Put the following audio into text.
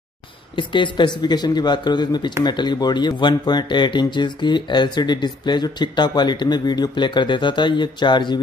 इसके स्पेसिफिकेशन की बात करूँ तो इसमें पीछे मेटल की बॉडी है, 1.8 इंचेस की LCD display जो ठीक ठाक क्वालिटी में वीडियो प्ले कर देता था। ये 4 GB।